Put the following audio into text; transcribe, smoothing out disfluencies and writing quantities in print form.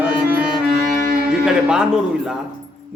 ಈ ಕಡೆ ಬಾನೂರು ಇಲ್ಲ.